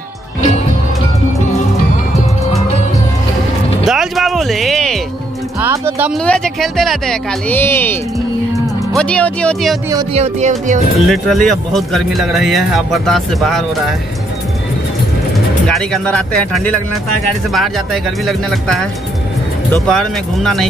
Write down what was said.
दल्ज बाबू ले, आप तो दमलुए से खेलते रहते हैं खाली। होती होती होती होती होती होती होती। लिटरली अब बहुत गर्मी लग रही है, अब बर्दाश्त से बाहर हो रहा है। गाड़ी के अंदर आते हैं ठंडी लगने लगता है, गाड़ी से बाहर जाते हैं गर्मी लगने लगता है। दोपहर में घूमना नहीं।